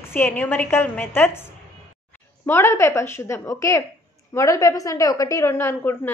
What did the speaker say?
6A numerical methods. Model papers చూద్దాం. Okay, model papers అంటే 1, 2 అనుకుంటున్నాను.